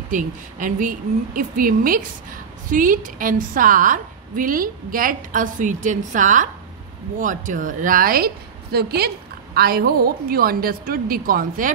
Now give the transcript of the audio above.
Thing. And if we mix sweet and sour, we'll get a sweet and sour water, right? So kids, I hope you understood the concept.